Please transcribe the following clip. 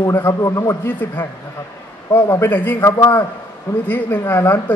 นะครับรวมทั้งหมด 20 แห่งนะครับ ก็หวังเป็นอย่างยิ่งครับว่ามูลนิธิ1 อ่านล้าน